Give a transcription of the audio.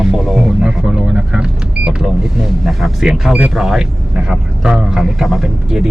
Four low หมุนมา นะครับ four low นะครับ กดลงนิดนึงนะครับ เสียงเข้าเรียบร้อยนะครับ ก็ คราวนี้กลับมาเป็นเกียร์ D.